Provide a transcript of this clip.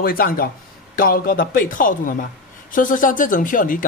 位站岗，高高的被套住了吗？所以说像这种票你敢？